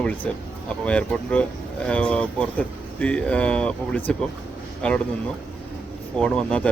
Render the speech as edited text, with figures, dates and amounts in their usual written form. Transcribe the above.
വിളിച്ചത്. അപ്പം എയർപോർട്ടിന്റെ പുറത്തെത്തി. അപ്പോൾ വിളിച്ചപ്പം അയാളവിടെ നിന്നു. ഫോൺ വന്നാൽ.